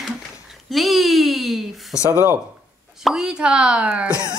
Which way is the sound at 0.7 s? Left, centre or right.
Centre.